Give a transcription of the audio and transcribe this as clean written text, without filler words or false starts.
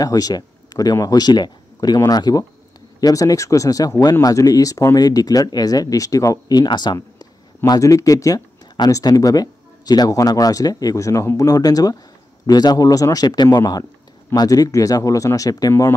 হৈছে, গতিকে হৈছিলে, গতিকে মনত ৰাখিব। ইয়াৰ পিছত নেক্সট কুৱেশ্যন আছে, when Majuli is formally declared as a district in Assam? মাজুলীক কেতিয়া আনুষ্ঠানিকভাৱে জিলা ঘোষণা কৰা হৈছিলে? এই কুৱেশ্যনৰ সম্পূৰ্ণ শুদ্ধ এনচাৰ হ'ব 2016 চনৰ ছেপ্টেম্বৰ মাহত। মাজুলীক 2016 চনৰ ছেপ্টেম্বৰ।